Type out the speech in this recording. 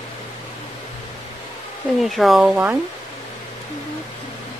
Then you draw a line.